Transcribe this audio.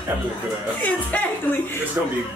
Exactly. It's gonna be.